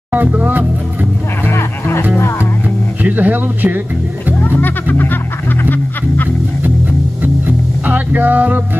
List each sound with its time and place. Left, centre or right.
0.1 s speech: right
1.4 s music: left
3.0 s speech: right
4.4 s speech: left
7.2 s music: right